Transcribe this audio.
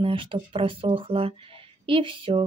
Чтоб просохло. И все.